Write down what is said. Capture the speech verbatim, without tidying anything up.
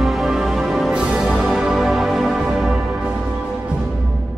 (no speech)